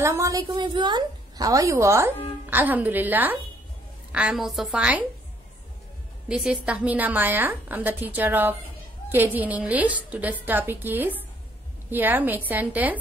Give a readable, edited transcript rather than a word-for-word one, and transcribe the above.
Assalamu alaikum everyone. How are you all? Alhamdulillah. I am also fine. This is Tahmina Maya. I'm the teacher of KG in English. Today's topic is here make sentence.